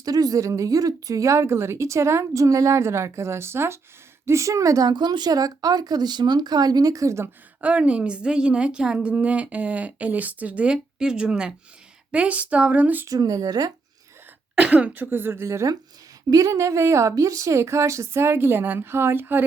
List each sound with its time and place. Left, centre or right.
0.0 s speech: right
7.6 s a woman's voice: centre
13.1 s speech: right
14.6 s speech: centre